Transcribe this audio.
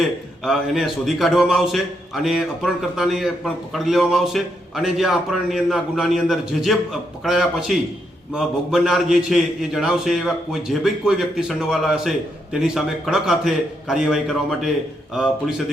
એને શોધી કાઢવામાં આવશે અને અપહરણકર્તાને પણ પકડી લેવામાં આવશે. અને જે આ અપહરણની અંદર ગુનાની અંદર જે જે પકડાયા પછી ભોગ બનનાર જે છે એ જણાવશે એવા કોઈ જે બી કોઈ વ્યક્તિ સંડોવાયેલા હશે તેની સામે કડક હાથે કાર્યવાહી કરવા માટે પોલીસ.